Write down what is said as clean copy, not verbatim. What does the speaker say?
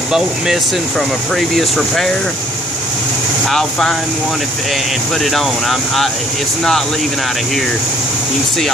Bolt missing from a previous repair. I'll find one and put it on. It's not leaving out of here. You can see.